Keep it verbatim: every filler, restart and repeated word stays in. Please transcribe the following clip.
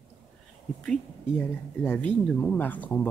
Et puis, il y a la vigne de Montmartre en bas.